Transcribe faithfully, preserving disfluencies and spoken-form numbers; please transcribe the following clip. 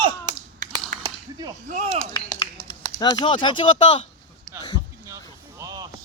드디어. 야, 형아 잘 찍었다.